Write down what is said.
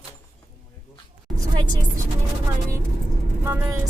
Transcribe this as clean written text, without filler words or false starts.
Słuchajcie, jesteśmy nienormalni. Mamy